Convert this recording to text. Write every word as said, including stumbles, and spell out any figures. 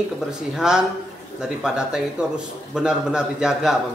Kebersihan daripada tank itu harus benar-benar dijaga.